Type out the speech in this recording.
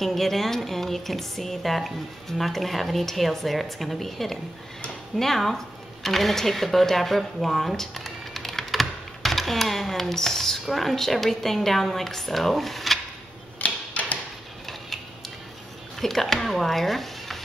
Can get in, and you can see that I'm not going to have any tails there. It's going to be hidden. Now I'm going to take the Bowdabra wand and scrunch everything down like so. Pick up my wire.